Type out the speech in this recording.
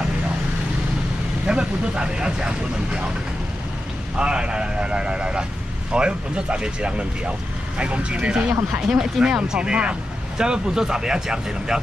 个哦，这要分做10个，啊，一人分两条。啊，来来来来来来来来，哦，要分做十个，一人两条，来讲真的。今天要买，因为今天很澎湃。这要分做十个，啊，一人提两条。